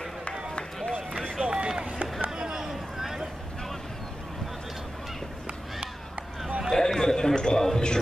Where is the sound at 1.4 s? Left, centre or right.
Right.